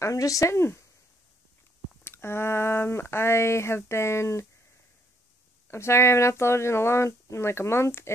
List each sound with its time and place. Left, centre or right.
0.0 s speech: left
2.0 s speech: left
5.7 s speech: left